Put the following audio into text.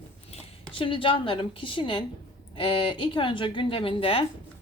Şimdi canlarım, kişinin ilk önce gündeminde